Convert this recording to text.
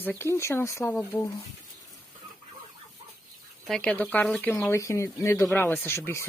Закінчена, слава Богу. Так я до карликів малих і не добралася, щоб їх.